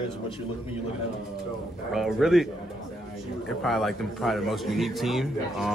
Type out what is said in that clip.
What you look when you look at them? Really, they're probably the most unique team.